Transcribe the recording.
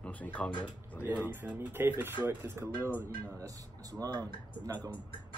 What I'm saying? Calm down. Like, yeah, you feel me? K for short, cause Khalil, you know, that's long. I'm not gonna.